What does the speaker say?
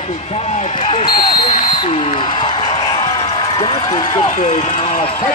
Pass is complete to Johnson, good for a